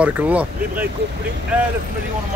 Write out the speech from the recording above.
تبارك الله. اللي بغى يكوبلي 1000 مليون.